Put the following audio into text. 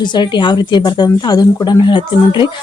Result ಯಾವ ರೀತಿ ಬರ್ತದಂತ ಅದನ್ನು ಕೂಡ ಹೇಳ್ತೀನಿ ನೋಡ್ರಿ.